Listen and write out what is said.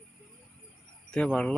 ഇതേ വള്ളം.